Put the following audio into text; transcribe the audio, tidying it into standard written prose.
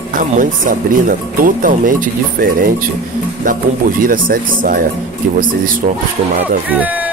A mãe Sabrina totalmente diferente da Pombagira Sete Saia que vocês estão acostumados a ver.